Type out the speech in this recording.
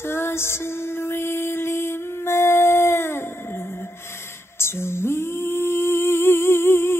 Doesn't really matter to me.